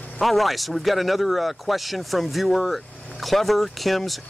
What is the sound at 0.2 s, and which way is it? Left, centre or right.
Speech, centre.